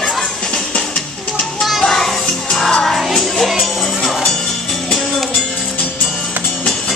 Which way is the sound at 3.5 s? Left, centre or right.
Centre.